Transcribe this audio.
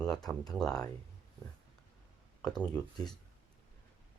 ธรรมทั้งหลายนะ ก็ต้องหยุดที่